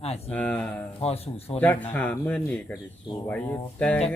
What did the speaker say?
อ้ายสิพอสู้ซน จัก นะ 50,000 นี่ก็ได้สู้ไหวอยู่ โอ้ แต่